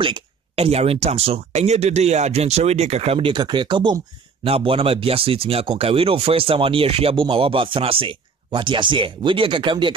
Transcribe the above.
Public ɛde arentam so. Ɛnyɛ dede yɛ adwenkyerɛ deɛ kakra mi deɛ kakra ka bom na aboa na ma bia so etumi akɔnka. Wei no first time ɔne yɛhwe abom a waba tena ase. Wate aseɛ? Wei deɛ kakra mi deɛ.